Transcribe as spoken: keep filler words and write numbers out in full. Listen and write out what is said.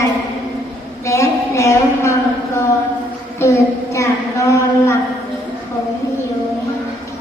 และแล้วมังกรตื่นจากนอนหลับผมหิวมาก